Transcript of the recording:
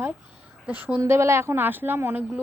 হয়। তো সন্ধেবেলা এখন আসলাম, অনেকগুলো।